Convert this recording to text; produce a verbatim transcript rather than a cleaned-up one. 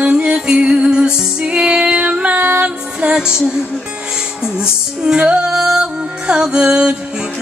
If you see my reflection in the snow-covered.